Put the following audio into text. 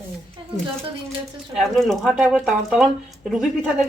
এখন যত দিন যাচ্ছে একবারে লোহাটা একবার তখন রুবি পিঠা।